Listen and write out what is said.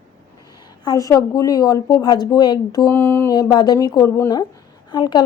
আর সবগুলি অল্প ভাজবো, একদম বাদামি করব না, হালকা।